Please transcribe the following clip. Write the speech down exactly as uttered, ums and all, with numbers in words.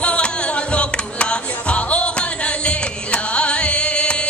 Kula a o Hanalei.